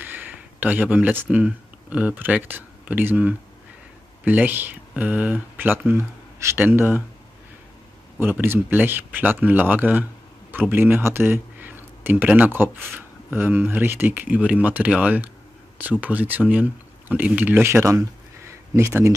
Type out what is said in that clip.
Da ich ja beim letzten Projekt bei diesem Blechplattenständer oder bei diesem Blechplattenlager Probleme hatte, den Brennerkopf richtig über dem Material zu positionieren und eben die Löcher dann nicht an den